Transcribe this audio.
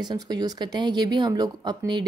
को यूज़ करते हैं, ये भी हम लोग अपनी।